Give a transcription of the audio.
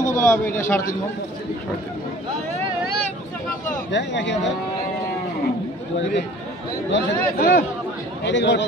এটা 3.5 মণ। 3.5 মণ।